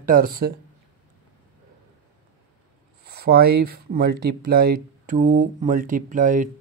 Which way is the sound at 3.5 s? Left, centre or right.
Right.